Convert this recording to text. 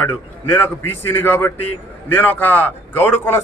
నేను ఒక బీసీని కాబట్టి, నేను ఒక గౌడ కుల.